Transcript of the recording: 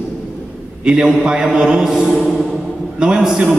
Ele é um pai amoroso, não é um ser humano.